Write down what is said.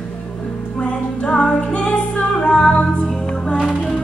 When darkness surrounds you and